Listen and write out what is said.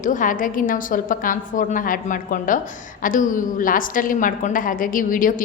ಹಾಗಾಗಿ ನಾವು ಸ್ವಲ್ಪ ಕಾರ್ನ್ಫ್ಲೋರ್ನ ಆ್ಯಡ್ ಮಾಡಿಕೊಂಡು ಅದು ಲಾಸ್ಟಲ್ಲಿ ಮಾಡಿಕೊಂಡು, ಹಾಗಾಗಿ ವಿಡಿಯೋ.